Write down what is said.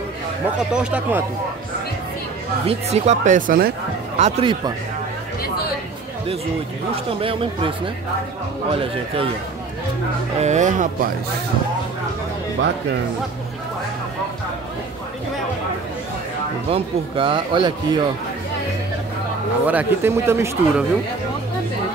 Mocotó está quanto? 25 a peça, né? A tripa? 18. 18. Bucho também é o mesmo preço, né? Olha, gente, aí, ó. É, rapaz. Bacana. Vamos por cá. Olha aqui, ó. Agora aqui tem muita mistura, viu?